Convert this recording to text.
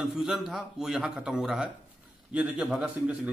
Confusion था वो यहाँ खत्म हो रहा है। ये देखिए भगत सिंह के।